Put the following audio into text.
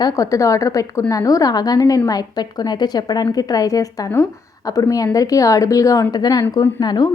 కొత్తది ఆర్డర్ పెట్టుకున్నాను. రాగానే నేను మైక్ పెట్టుకుని అయితే చెప్పడానికి ట్రై చేస్తాను. అప్పుడు మీ అందరికీ ఆడిబుల్గా ఉంటుందని అనుకుంటున్నాను.